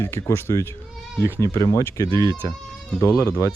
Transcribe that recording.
Скільки коштують їхні примочки, дивіться, долар.